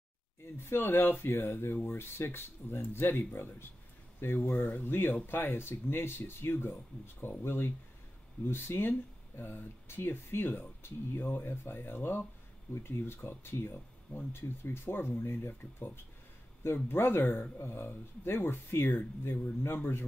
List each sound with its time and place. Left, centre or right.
0.7 s speech: left